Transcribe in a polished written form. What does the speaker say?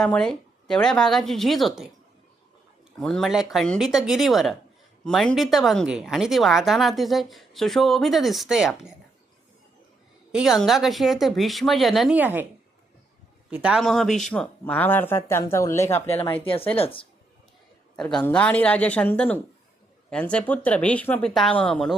त्यामुळे तेवढ्या भागाची झीज होते. म्हणून म्हटलं खंडित गिरीवर मंडित भंगे, आणि ती वाहताना अतिशय सुशोभित दिसते आपल्याला. ही गंगा कशी आहे? ते भीष्मजननी आहे. पितामह भीष्म, महाभारतात त्यांचा उल्लेख आपल्याला माहिती असेलच. तर गंगा आणि राजा शंतनू यांचे पुत्र भीष्म पितामह म्हणून.